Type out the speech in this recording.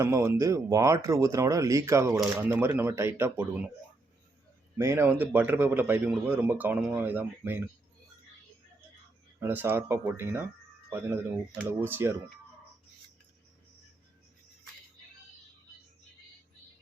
நம்ம வந்து வாட்ரு ஊற்றினா கூட லீக் ஆகக்கூடாது, அந்த மாதிரி நம்ம டைட்டாக போட்டுக்கணும். மெயினாக வந்து பட்டர் பேப்பரில் பைப்பிங் போடும்போது ரொம்ப கவனமாக இதான் மெயின். நல்லா ஷார்ப்பாக போட்டிங்கன்னா பார்த்தீங்கன்னா அது நல்லா ஊசியாக இருக்கும்.